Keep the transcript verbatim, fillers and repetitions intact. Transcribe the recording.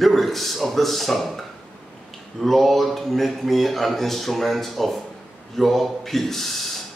Lyrics of this song, Lord, make me an instrument of your peace.